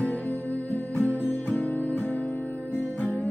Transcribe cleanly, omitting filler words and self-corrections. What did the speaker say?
(no speech)